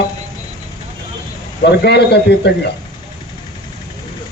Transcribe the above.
వర్గాలకు అతీతంగా.